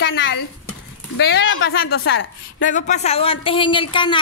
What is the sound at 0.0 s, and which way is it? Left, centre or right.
Speech, left.